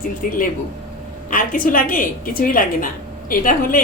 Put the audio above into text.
চিলতির লেবু। আর কিছু লাগে? কিছুই লাগে না। এটা হলে।